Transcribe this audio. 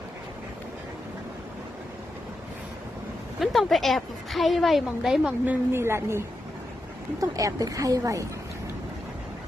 มันต้องไปแอบไข่ไว้หม่องใดหม่องหนึ่งนี่แหละนี่ มันต้องแอบไปไข่ไว้